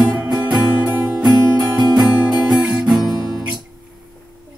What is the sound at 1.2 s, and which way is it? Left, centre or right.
Music, right.